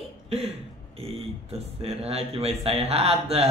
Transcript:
Eita, será que vai sair errada?